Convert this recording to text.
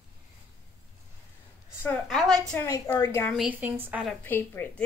So I like to make origami things out of paper.